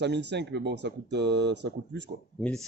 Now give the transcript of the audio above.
À 1005, mais bon, ça coûte plus quoi.